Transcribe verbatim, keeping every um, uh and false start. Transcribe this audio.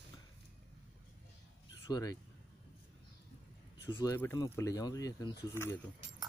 सुसु आ रहा है, सुसु आया बेटा, मैं ऊपर ले जाऊँ तुझे, तुमने सुसु किया तो।